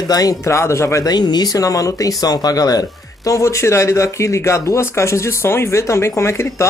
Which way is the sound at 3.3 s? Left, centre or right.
Left.